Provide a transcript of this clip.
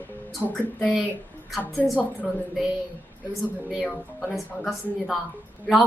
저 그때 같은 수업 들었는데 여기서 뵙네요. 만나서 반갑습니다. 라고.